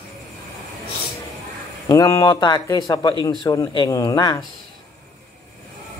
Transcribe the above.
Ngemotake sapa ingsun ing nas.